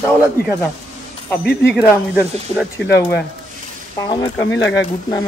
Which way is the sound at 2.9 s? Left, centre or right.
Left.